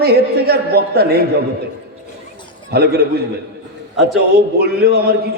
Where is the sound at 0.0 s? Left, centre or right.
Right.